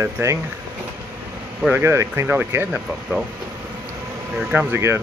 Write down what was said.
That thing. Boy, look at that. It cleaned all the catnip up, though. Here it comes again.